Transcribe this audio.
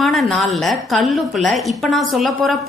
நாள்ல கல்லுப்புல இப்ப நான் சொல்ல போற